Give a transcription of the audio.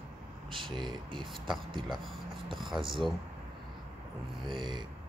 שהבטחתי לך הבטחה זו.